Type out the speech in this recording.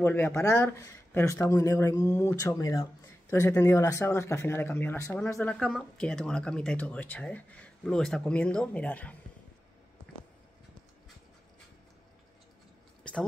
Vuelve a parar, pero está muy negro, hay mucha humedad. Entonces he tendido las sábanas, que al final he cambiado las sábanas de la cama, que ya tengo la camita y todo hecha, ¿eh? Blue está comiendo, mirad. Está